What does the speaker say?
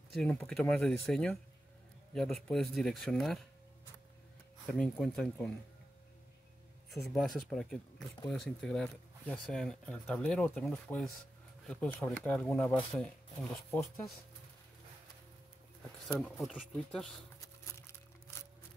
Tienen un poquito más de diseño, ya los puedes direccionar. También cuentan con sus bases para que los puedas integrar ya sea en el tablero o también les puedes fabricar alguna base en los postes. Aquí están otros tweeters.